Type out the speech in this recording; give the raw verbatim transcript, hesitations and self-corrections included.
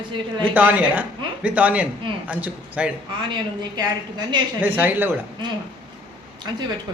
With onion with onion Mm. అంచుకు side. Onion ఉంది, carrot ఉంది, అన్నీ వేసాను. లేదు, సైడ్లో కూడా. అంచు పెట్టుకో.